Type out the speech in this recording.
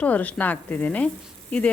ಅರಿಶಿನ ಹಾಕ್ತಿದ್ದೀನಿ. ಇದು.